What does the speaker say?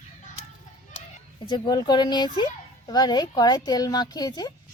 এই যে গোল করে নিয়েছি। এবার এই কড়াই তেল মাখিয়েছি।